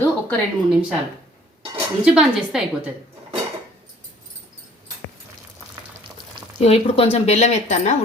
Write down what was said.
ఒక్క 2-3 నిమిషాలు ఉంచి బంద్ చేస్తే అయిపోతుంది. ఇప్పుడు కొంచెం బెల్లం ఎత్తాను.